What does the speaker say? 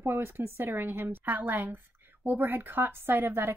Boy was considering him. At length Wilbur had caught sight of that.